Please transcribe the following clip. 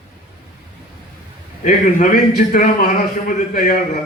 एक नवीन चित्र महाराष्ट्रामध्ये तयार झालं.